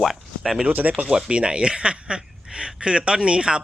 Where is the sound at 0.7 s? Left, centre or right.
Right.